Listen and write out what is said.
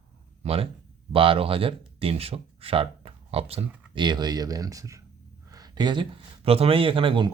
মানে 12,360, option A হয়ে যাবে অ্যান্সার। ঠিক আছে, প্রথমেই এখানে গুণ।